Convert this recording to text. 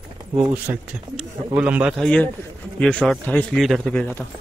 वो उस साइड से, वो लंबा था, ये शॉर्ट था, इसलिए इधर से भेजा था।